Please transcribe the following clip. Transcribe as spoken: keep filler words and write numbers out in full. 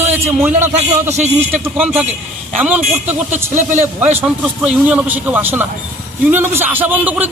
হয়েছে, মহিলারা থাকলে হয়তো সেই জিনিসটা একটু কম থাকে। এমন করতে করতে ছেলে পেলে ভয়ে সন্ত্রস্ত, ইউনিয়ন অফিসে কেউ আসে না, ইউনিয়ন অফিসে আসা বন্ধ করে।